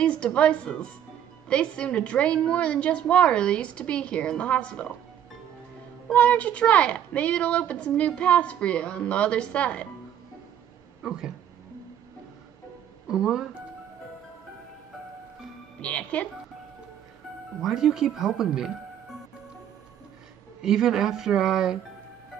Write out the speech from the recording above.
These devices, they seem to drain more than just water that used to be here in the hospital. Why don't you try it? Maybe it'll open some new paths for you on the other side. Okay. Uma? Yeah, kid? Why do you keep helping me? Even after I...